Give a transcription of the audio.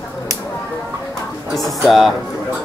This is